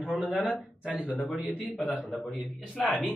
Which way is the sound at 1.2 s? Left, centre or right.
Centre.